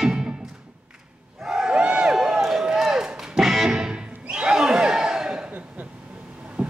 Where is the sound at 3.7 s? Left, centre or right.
Centre.